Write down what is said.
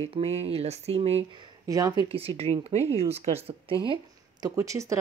में, लस्सी में या फिर किसी ड्रिंक में यूज़ कर सकते हैं। तो कुछ इस तरह।